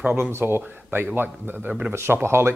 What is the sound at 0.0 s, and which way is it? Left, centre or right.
Speech, right.